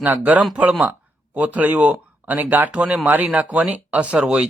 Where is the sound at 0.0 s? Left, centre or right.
Right.